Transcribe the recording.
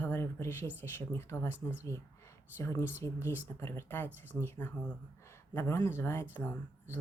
Говорив: бережіться, щоб ніхто вас не звів. Сьогодні світ дійсно перевертається з ніг на голову. Добро називають злом, зло.